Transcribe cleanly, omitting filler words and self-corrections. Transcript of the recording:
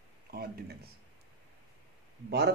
Ordinance. Bharat.